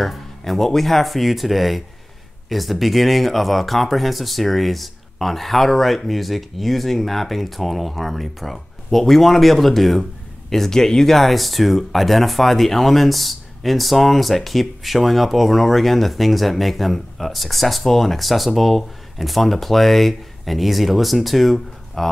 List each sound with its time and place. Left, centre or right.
0.0 s speech: centre